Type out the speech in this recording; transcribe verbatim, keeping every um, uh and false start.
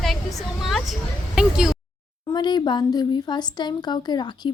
Thank you so much. Thank you. আমার এই বান্ধবী ফার্স্ট টাইম কাউকে রাখি।